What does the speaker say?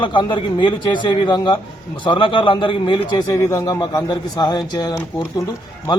అందరికీ మేలు చేసే విధంగా, స్వర్ణకారులందరికీ మేలు చేసే విధంగా మాకు అందరికీ సహాయం చేయాలని కోరుతుంటూ.